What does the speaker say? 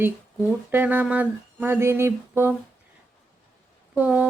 കൂട്ടണമതിനിപ്പോ.